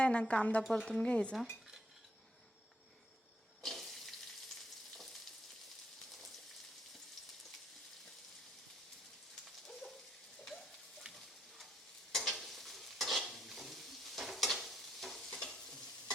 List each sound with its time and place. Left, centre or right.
0.0 s speech: left
3.6 s water tap: centre
6.1 s rain on surface: centre
9.4 s a sound: centre
12.1 s stir: centre